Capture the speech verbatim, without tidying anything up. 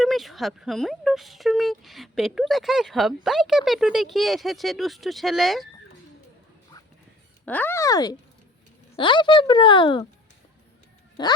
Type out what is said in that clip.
তুমি সবসময় দুষ্টুমি, পেটু দেখায়, সবাইকে পেটু দেখিয়ে এসেছে দুষ্টু ছেলে। ওই ওই শুভ্র।